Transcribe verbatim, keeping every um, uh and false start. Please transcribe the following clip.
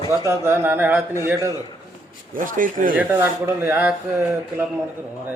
ಗೊತ್ತಾದ, ನಾನು ಹೇಳತ್ತೀನಿ ಏಟದು. ಎಷ್ಟೈತ್ರಿ? ಏಟದ ಹಾಕ್ಕೊಡಲ್ಲ, ಯಾಕೆ ಕಿಲಾಪ್ ಮಾಡ್ತೀರಿ?